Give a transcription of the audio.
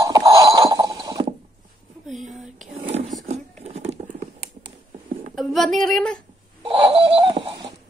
अबे यार क्या? अभी बात नहीं करेगा ना।